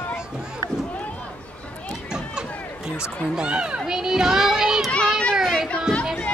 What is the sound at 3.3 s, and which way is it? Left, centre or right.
Speech, centre.